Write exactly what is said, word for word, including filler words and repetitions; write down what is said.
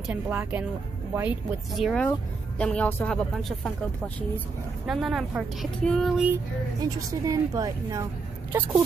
Black and white with zero. Then we also have a bunch of Funko plushies. None that I'm particularly interested in, but you know, just cool.